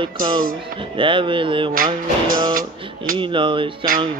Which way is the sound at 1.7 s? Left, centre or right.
Right.